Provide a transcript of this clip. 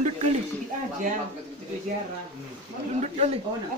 Lundut kali. Sedikit aja, itu jarang. Lundut kali. Oh, nah.